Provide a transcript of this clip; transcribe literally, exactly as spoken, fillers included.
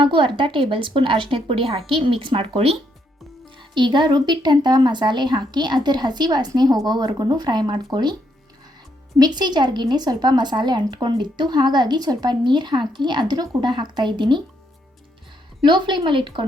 ಹಾಗೂ ಅರ್ಧ table spoon ಅರಿಶಿನದ ಪುಡಿ ಹಾಕಿ ಮಿಕ್ಸ್ ಮಾಡ್ಕೊಳ್ಳಿ. ಈಗ ರುಬ್ಬಿಟ್ಟಂಥ ಮಸಾಲೆ ಹಾಕಿ ಅದರ ಹಸಿ ವಾಸನೆ ಹೋಗೋವರೆಗೂ ಫ್ರೈ ಮಾಡ್ಕೊಳ್ಳಿ. ಮಿಕ್ಸಿ ಜಾರ್ಗಿನೇ ಸ್ವಲ್ಪ ಮಸಾಲೆ ಅಂಟ್ಕೊಂಡಿತ್ತು, ಹಾಗಾಗಿ ಸ್ವಲ್ಪ ನೀರು ಹಾಕಿ ಅದನ್ನು ಕೂಡ ಹಾಕ್ತಾಯಿದ್ದೀನಿ. ಲೋ ಫ್ಲೇಮಲ್ಲಿ ಇಟ್ಕೊಂಡು.